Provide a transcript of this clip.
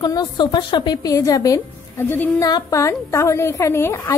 কোনো সোফা শপে পেয়ে যাবেন, আর যদি না পান তাহলে এখানে।